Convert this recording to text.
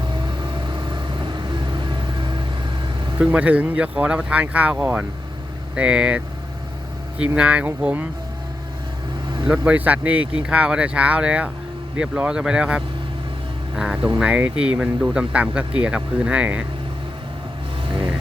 เพิ่งมาถึงเดี๋ยวขอรับประทานข้าวก่อน แต่ ทีมงานของผม รถบริษัทนี่กินข้าวกันแต่เช้าแล้ว เรียบร้อยกันไปแล้วครับ ตรงไหนที่มันดูต่ำๆก็เกลี่ยกลับคืนให้ฮะ